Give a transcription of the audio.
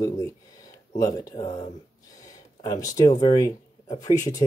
Absolutely love it. I'm still very appreciative.